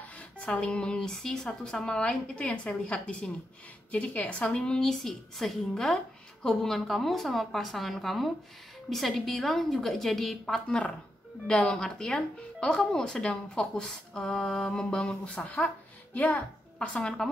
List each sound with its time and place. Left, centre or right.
0.4 s a woman's voice: left
15.5 s a sound: left
16.3 s a woman's voice: centre